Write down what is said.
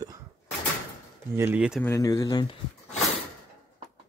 ये लिए थे मैंने न्यूजीलैंड।